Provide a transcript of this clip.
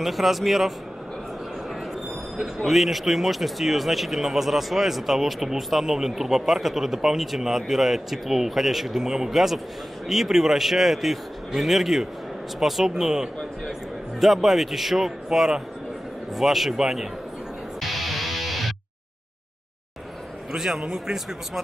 Размеров. Уверен, что и мощность ее значительно возросла из-за того, что был установлен турбопар, который дополнительно отбирает тепло уходящих дымовых газов и превращает их в энергию, способную добавить еще пара в вашей бане. Друзья, ну мы, в принципе, посмотрели.